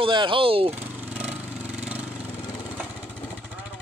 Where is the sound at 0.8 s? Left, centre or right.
Centre.